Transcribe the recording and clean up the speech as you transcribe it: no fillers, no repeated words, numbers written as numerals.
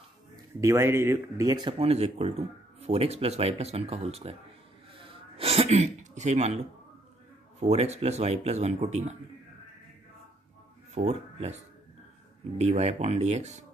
Dy dx upon is equal to 4x plus y plus 1 का whole square. इसे ही मान लो, 4x plus y plus 1 को T मान लो, 4 plus dy upon dx।